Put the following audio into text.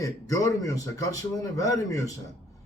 Görmüyorsa, karşılığını vermiyorsa.